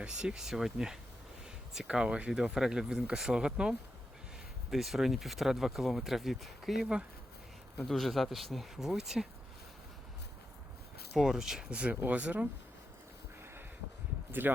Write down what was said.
Всіх сьогодні цікавий відеоперегляд будинку село Гатно. Десь в районі 1,5-2 кілометра від Києва, на дуже затишній вулиці, поруч з озером.